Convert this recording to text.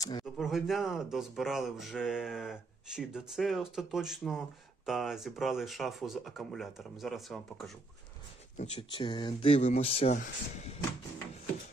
Доброго дня, дозбирали вже щит ДЦ остаточно та зібрали шафу з акумулятором. Зараз я вам покажу. Значить, дивимося.